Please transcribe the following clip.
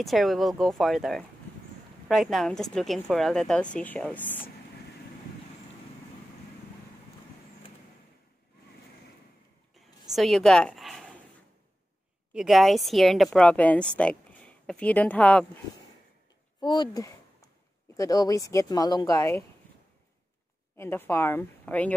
Later we will go farther. Right now I'm just looking for a little seashells. So you guys here in the province, like if you don't have food, you could always get malunggay in the farm or in your